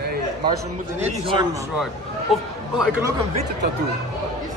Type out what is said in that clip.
Nee, maar ze moeten niet zo zwart. Of, oh, ik kan ook een witte tattoo.